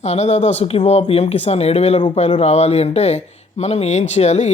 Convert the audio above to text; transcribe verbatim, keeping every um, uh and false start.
Annadata Sukhibhava PM Kisan ఏడు వేల రూపాయలు రావాలి అంటే మనం ఏం చేయాలి?